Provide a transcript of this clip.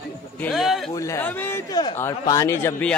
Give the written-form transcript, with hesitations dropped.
ये पुल है और पानी जब भी।